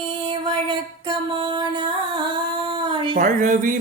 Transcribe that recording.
வழக்கமானாள். பழவி.